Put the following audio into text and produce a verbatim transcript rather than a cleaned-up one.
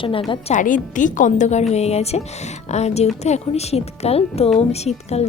নাগাদ চারিদিক অন্ধকার হয়ে গেছে। আর যেহেতু এখন শীতকাল, তো শীতকাল।